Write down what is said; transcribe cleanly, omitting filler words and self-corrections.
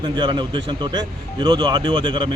చేయాలనే ఉద్దేశంతో ఈరోజు ఆర్డీఓ దగ్గర.